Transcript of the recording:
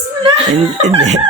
Hindi.